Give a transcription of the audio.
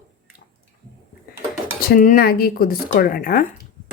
ಚೆನ್ನಾಗಿ ಕುದಿಸ್ಕೊಳ್ಳೋಣ.